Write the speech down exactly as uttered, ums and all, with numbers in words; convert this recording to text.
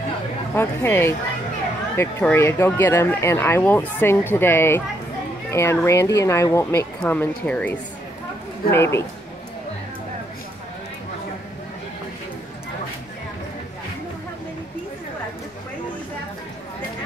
Okay, Victoria, go get 'em, and I won't sing today, and Randy and I won't make commentaries. Maybe.